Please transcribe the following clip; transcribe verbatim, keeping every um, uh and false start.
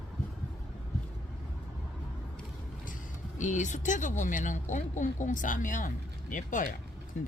이 수태도 보면은 꽁꽁꽁 싸면 예뻐요. 근데.